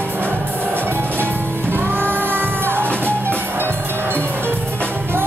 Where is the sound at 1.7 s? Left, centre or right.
Right.